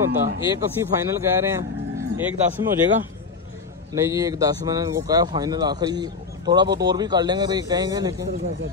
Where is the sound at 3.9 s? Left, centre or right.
Centre.